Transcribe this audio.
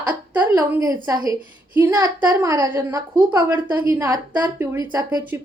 अत्तर लावून घ्यायचं आहे. हिना अत्तर महाराजांना खूप आवडतं. हिना अत्तर, पिवळी चाफ्याची.